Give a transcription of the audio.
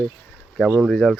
কেমন রেজাল্ট।